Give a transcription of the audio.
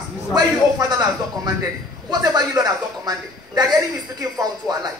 Where you, oh Father, has not commanded it. Whatever you, Lord, has not commanded, that the enemy is speaking foul to our life.